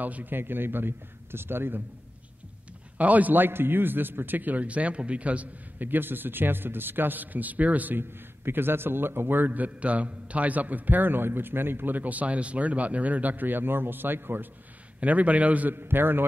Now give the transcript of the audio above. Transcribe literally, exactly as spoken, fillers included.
You can't get anybody to study them. I always like to use this particular example because it gives us a chance to discuss conspiracy, because that's a, a word that uh, ties up with paranoid, which many political scientists learned about in their introductory abnormal psych course. And everybody knows that paranoid